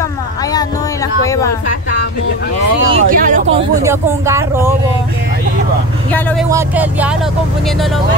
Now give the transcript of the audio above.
Allá no, en la cueva. Sí, que ya lo confundió con un garrobo. Ahí iba. Ya lo ve igual que el diablo confundiéndolo.